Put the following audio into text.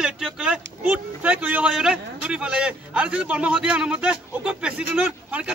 Military ókkole bút fake óiye hoiyóre dóri félaiye. Ar zodi Borma hoó de yíanor modde uggwá presidentor honó